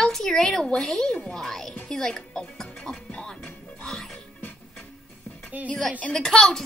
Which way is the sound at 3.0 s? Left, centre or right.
Centre.